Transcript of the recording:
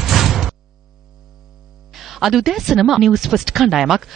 අද උදෑසනම news first කණ්ඩායමක්.